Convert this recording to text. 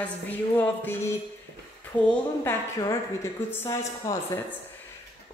Has view of the pool and backyard with a good sized closet.